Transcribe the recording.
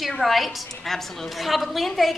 Year, right? Absolutely. Probably in Vegas.